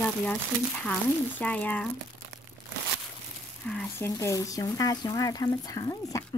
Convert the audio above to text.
要不要先藏一下呀？啊，先给熊大、熊二他们藏一下。